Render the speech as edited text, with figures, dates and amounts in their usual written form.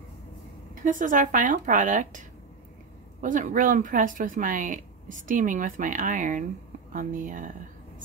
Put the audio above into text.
This is our final product. Wasn't real impressed with my steaming with my iron on the